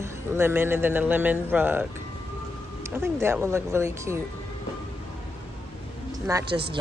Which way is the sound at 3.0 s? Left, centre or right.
Centre.